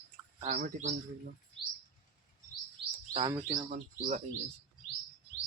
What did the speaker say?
ટામેટી પણ જોઈ લો, ટામેટીના પણ ફૂલ આવી ગયા છે.